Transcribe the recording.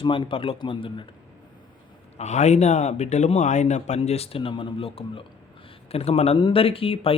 యజమాని పరలోకమందున్నాడు. ఆయన బిడ్డలము, ఆయన పనిచేస్తున్నాం మనం లోకంలో. కనుక మనందరికీ పై